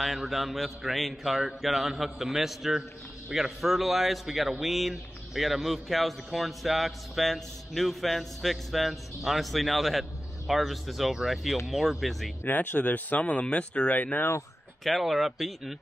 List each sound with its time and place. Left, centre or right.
0.0 s a man's voice: centre
12.4 s speech: left
14.9 s a man's voice: centre